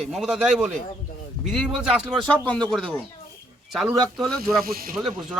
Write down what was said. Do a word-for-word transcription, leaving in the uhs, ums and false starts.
মমতা দেয় বলে। বিজেপি বলছে আসলে পরে সব বন্ধ করে দেবো। চালু রাখতে হলে জোড়া হলে জোড়া।